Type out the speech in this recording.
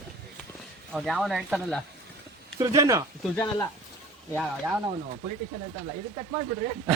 ಅವ್ನು ಯಾವನ ಹೇಳ್ತಾನಲ್ಲ. ಸೃಜನ. ಸುಜನ್ ಅಲ್ಲ, ಯಾವನವನು ಪೊಲಿಟಿಷಿಯನ್ ಹೇಳ್ತಾನಲ್ಲ, ಇದು ಕಟ್ ಮಾಡ್ಬಿಡ್ರಿ.